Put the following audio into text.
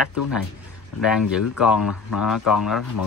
Chú này đang giữ con đó mọi.